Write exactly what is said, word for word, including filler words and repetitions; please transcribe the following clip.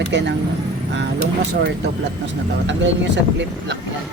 Kayo ng uh, long nose or to flat nose na to. Tanggalin nyo yung circlip, lock yan.